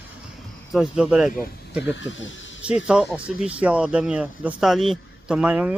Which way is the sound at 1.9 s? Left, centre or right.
Left.